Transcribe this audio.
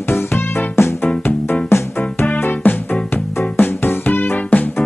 (no speech)